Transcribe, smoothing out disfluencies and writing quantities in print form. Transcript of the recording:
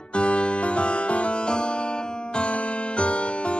(no speech)